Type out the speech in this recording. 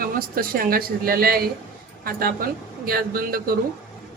मस्त शेंगा शिजलेल्या आहे. आता आपण गॅस बंद करू.